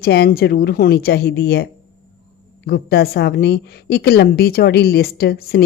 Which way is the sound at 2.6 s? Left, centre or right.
Left.